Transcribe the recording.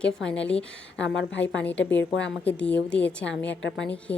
Finally আমার ভাই পানিটা বের করে আমাকে দিয়েও দিয়েছে, আমি একটা পানি খেয়ে।